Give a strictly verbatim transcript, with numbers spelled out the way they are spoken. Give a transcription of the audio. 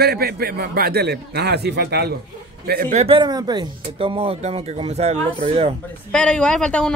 Espere, espere, va, dele. Ajá, sí, falta algo. Espérame, Pey. De todos modos, tenemos que comenzar el otro video. Pero igual falta uno.